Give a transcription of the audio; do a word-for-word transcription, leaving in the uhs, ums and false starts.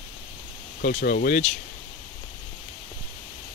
Cultural village.